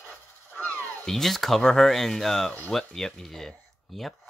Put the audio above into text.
Did you just cover her in, what? Yep, you did. Yep.